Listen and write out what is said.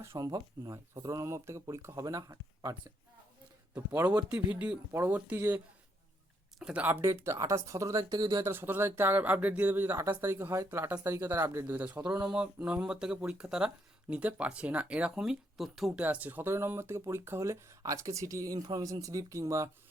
সম্ভব নয়। 17 নম্বর থেকে পরীক্ষা হবে না 100%। তো পরবর্তী ভিডিও, পরবর্তী যে আপডেট 28, 17 তারিখ থেকে যদি হয়, তাহলে 17 তারিখ থেকে আপডেট দিয়ে দেবে। যদি 28 তারিখে হয়, তাহলে 28 তারিখে তারা আপডেট দেবে। তাহলে 17 নভেম্বর থেকে পরীক্ষা তারা নিতে পারছে না, এরকমই তথ্য উঠে আসছে। 17 নম্বর থেকে পরীক্ষা হলে আজকে city information slip কিংবা